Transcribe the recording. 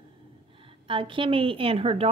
Kimmy and her